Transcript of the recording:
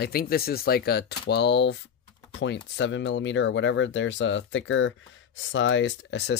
I think this is like a 12.7 millimeter or whatever. There's a thicker sized